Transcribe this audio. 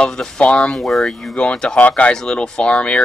Of the farm where you go into Hawkeye's little farm area.